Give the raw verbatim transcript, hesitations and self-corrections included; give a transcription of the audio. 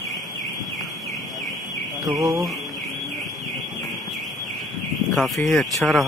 तो काफ़ी अच्छा रहा।